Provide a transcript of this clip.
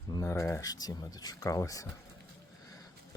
Нарешті ми дочекалися.